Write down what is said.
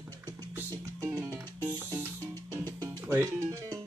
Wait.